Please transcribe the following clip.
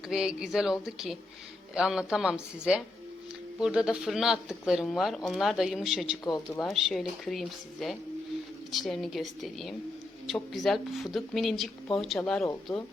Ve güzel oldu ki anlatamam size. Burada da fırına attıklarım var. Onlar da yumuşacık oldular. Şöyle kırayım size. İçlerini göstereyim. Çok güzel pufuduk minicik poğaçalar oldu.